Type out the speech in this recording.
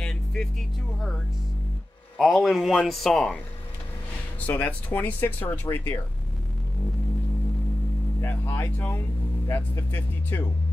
And 52 hertz all in one song. So that's 26 hertz right there. That high tone, that's the 52.